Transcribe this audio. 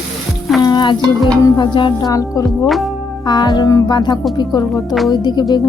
আজকে বেগুন ভাজা ডাল করব আর বাঁধাকপি করব। তো ওইদিকে বেগুন।